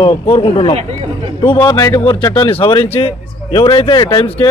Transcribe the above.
కోరుకుంటున్నాం. 2/94 చట్టాన్ని సవరించి ఎవరైతే టైం స్కేల్.